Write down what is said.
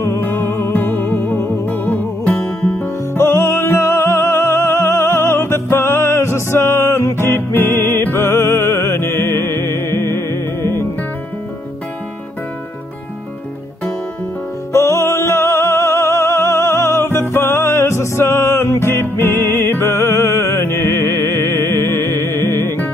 Oh, love that fires the sun, keep me burning. Oh, love that fires the sun, keep me burning.